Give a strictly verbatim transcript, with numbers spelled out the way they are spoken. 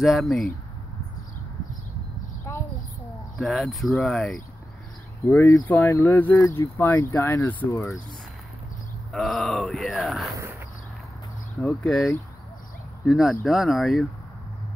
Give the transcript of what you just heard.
That mean? Dinosaur. That's right. Where you find lizards, you find dinosaurs. Oh, yeah. Okay. You're not done, are you?